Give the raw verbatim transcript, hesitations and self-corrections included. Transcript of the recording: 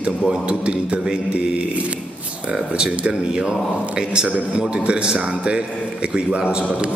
Un po' in tutti gli interventi eh, precedenti al mio, e sarebbe molto interessante, e qui guardo soprattutto